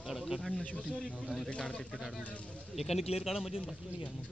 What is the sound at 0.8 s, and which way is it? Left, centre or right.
Speech, left.